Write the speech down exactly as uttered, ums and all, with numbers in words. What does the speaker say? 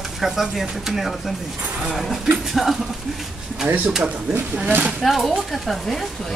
Catavento aqui nela também. Ah, esse é o catavento? Adaptar o catavento?